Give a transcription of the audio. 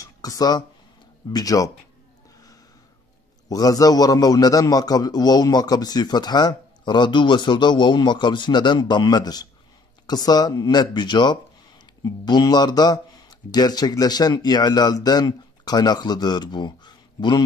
Kısa bir cevap. Gazav ve ramev neden vav'un makabisi fetha? Radu ve sevda vav'un makabisi neden dammedir? Kısa net bir cevap. Bunlarda gerçekleşen i'lalden kaynaklıdır bu. Bunun